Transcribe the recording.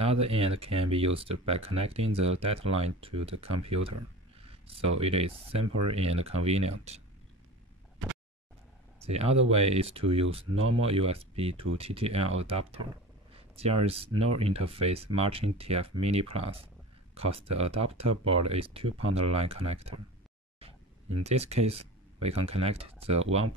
Other end can be used by connecting the data line to the computer, so it is simple and convenient. The other way is to use normal USB to TTL adapter. There is no interface matching TFmini Plus, cause the adapter board is 2.9 connector. In this case, we can connect the 1.